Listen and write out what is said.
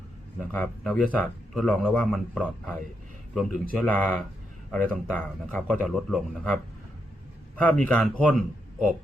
นะครับนักวิทยาศาสตร์ทดลองแล้วว่ามันปลอดภัย รวมถึงเชื้อราอะไรต่างๆนะครับ ก็จะลดลงนะครับ ถ้ามีการพ่นอบ